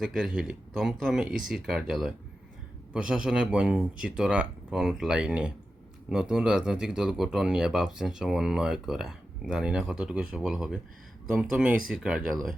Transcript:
হিড়িক। থমথমে ইসির কার্যালয়, প্রশাসনের বঞ্চিতরা ফ্রন্টলাইনে। নতুন রাজনৈতিক দল গঠন নিয়ে ভাবছেন সমন্বয়করা। জানি না কতটুকু সফল হবে। থমথমে ইসির কার্যালয়।